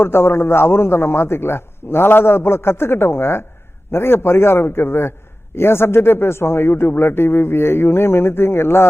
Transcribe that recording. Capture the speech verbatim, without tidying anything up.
ஒரு தவறு நடந்தது, அவரும் தன்னை மாற்றிக்கல. நாலாவது, அது போல் கற்றுக்கிட்டவங்க நிறைய பரிகாரம் வைக்கிறது, என் சப்ஜெக்டே பேசுவாங்க யூடியூப்ல, TV, you name any thing, எல்லா.